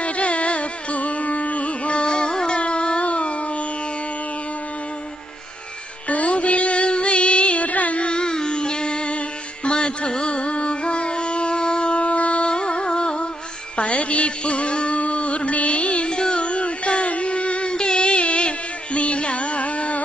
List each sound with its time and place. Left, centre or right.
0.0 s carnatic music: left
2.6 s a sound: left
6.0 s music: left
8.1 s music: left
9.7 s carnatic music: left
12.5 s music: left
13.7 s music: left
16.1 s music: left
17.7 s music: left
18.9 s carnatic music: left